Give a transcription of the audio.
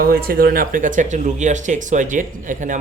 হয়েছে, ধরেন আপনার কাছে একজন রুগী আসছে XYZ, এখানে।